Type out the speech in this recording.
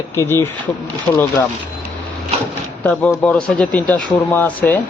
1 KG 16 গ্রাম। তারপর বড় সাইজের 3টা সুরমা আছে।